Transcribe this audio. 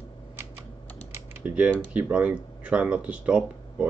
Again, keep running, try not to stop or